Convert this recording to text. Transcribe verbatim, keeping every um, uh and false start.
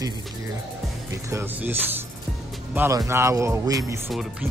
City here because it's about an hour away before the people.